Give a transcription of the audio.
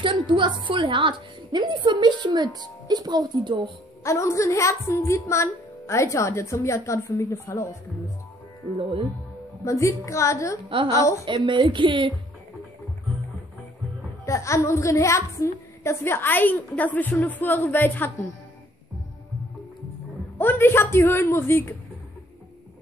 Stimmt, du hast Full Heart. Nimm die für mich mit. Ich brauch die doch. An unseren Herzen sieht man. Alter, der Zombie hat gerade für mich eine Falle ausgelöst. Lol. Man sieht gerade auch MLG. An unseren Herzen, dass wir schon eine frühere Welt hatten. Und ich habe die Höhlenmusik.